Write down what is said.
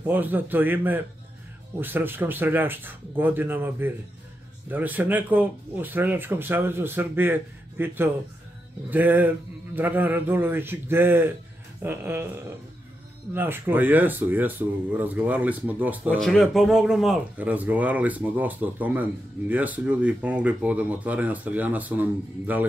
Poznato ime u srpskom streljaštvu, godinama bili. Da li se neko u Streljačkom savezu Srbije pitao gde je Dragan Radulović, gde je naš klub? Pa jesu, razgovarali smo dosta. Hoće li da pomognu malo? Razgovarali smo dosta o tome. Jesu ljudi pomogli povodom otvaranja streljana, su nam dali.